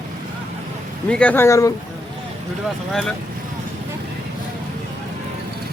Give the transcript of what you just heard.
मी काय सांगाल मग? व्हिडिओ असं व्हायला.